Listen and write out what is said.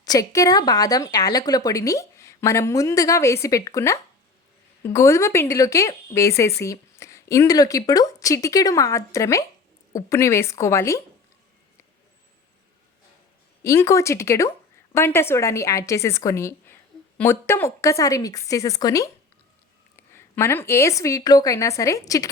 చక్కెర, బాదం, యాలకుల పొడిని మనం ముందుగా వేసి పెట్టుకున్న గోధుమ పిండిలోకే వేసేసి ఇందులోకి ఇప్పుడు చిటికెడు మాత్రమే ఉప్పుని వేసుకోవాలి. ఇంకో చిటికెడు వంట సోడాని యాడ్ చేసేసుకొని మొత్తం ఒక్కసారి మిక్స్ చేసేసుకొని మనం ఏ స్వీట్లోకైనా సరే చిటికెడు.